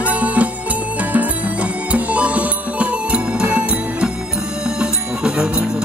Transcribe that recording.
ขอบคุณด้วย